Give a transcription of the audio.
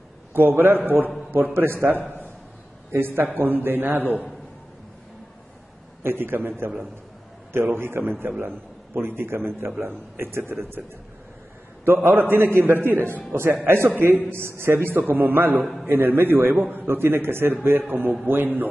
Cobrar por prestar está condenado, éticamente hablando, teológicamente hablando, políticamente hablando, etcétera, etcétera. Ahora tiene que invertir eso. O sea, a eso que se ha visto como malo en el medioevo, lo tiene que hacer ver como bueno.